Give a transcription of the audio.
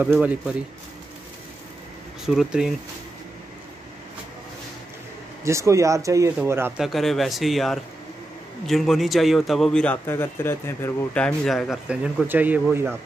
डब्बे वाली परी खूबसूरत तरीन। जिसको यार चाहिए तो वो राब्ता करे। वैसे ही यार जिनको नहीं चाहिए होता वो भी राब्ता करते रहते हैं, फिर वो टाइम ही ज़ाया करते हैं। जिनको चाहिए वो ही राब्ता।